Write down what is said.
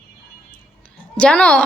জানো।